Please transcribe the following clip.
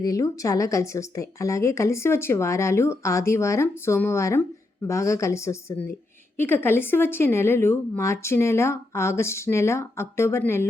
చాలా కలిసి వస్తాయి. అలాగే కలిసి వచ్చే వారాలు ఆదివారం, సోమవారం బాగా కలిసి వస్తుంది. ఇక కలిసి వచ్చే నెలలు మార్చి నెల, ఆగస్టు నెల, అక్టోబర్ నెలలో.